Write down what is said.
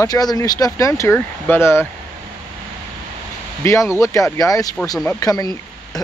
Bunch of other new stuff done to her, but be on the lookout, guys, for some upcoming